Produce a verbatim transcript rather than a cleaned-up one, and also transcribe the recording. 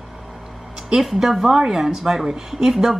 If the variance, by the way, if the